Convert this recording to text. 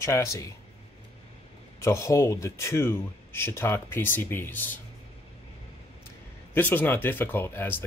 Chassis to hold the two Chieftec PCBs. This was not difficult as the